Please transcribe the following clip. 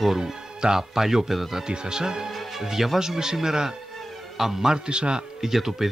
Χώρου «Τα παλιόπαιδα τα Τίθασα» διαβάζουμε σήμερα «Αμάρτησα για το παιδί».